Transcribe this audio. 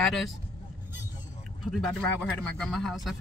Got us. Cause we about to ride with her to my grandma's house. I